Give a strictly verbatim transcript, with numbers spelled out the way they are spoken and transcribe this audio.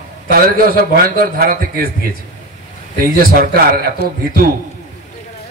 তাদেরকেও সব ভয়ঙ্কর ধারাতে কেস দিয়েছে। এই যে সরকার এত ভীতু।